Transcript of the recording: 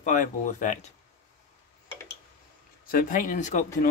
Fireball effect. So painting and sculpting.